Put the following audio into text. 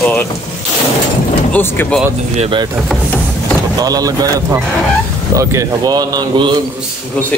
और उसके बाद ये बैठक, इसको ताला लगाया था ताकि हवा ना घुसे।